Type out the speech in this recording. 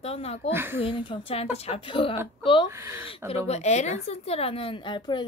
떠나고 부인은 경찰한테 잡혀갔고 그리고 너무 웃기다. 에른스트라는 알프레드.